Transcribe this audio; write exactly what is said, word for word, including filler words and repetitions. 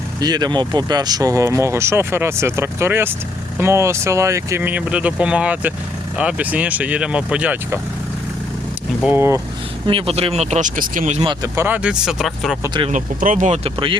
Їдемо по першого мого шофера, це тракторист з мого села, який мені буде допомагати, а пізніше їдемо по дядька. Бо мені потрібно трошки з кимось мати порадитися, трактора потрібно попробувати, проїхати.